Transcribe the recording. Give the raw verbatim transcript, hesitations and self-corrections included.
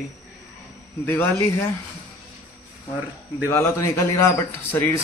दिवाली है और दिवाला तो निकल ही रहा, बट शरीर।